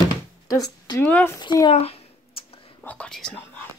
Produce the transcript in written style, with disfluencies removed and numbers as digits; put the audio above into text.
Das dürfte ja... Oh Gott, hier ist nochmal.